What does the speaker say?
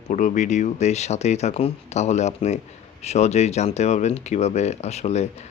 পুরো ভিডিও এর সাথেই থাকুন, তাহলে আপনি সহজেই জানতে পারবেন কিভাবে আসলে।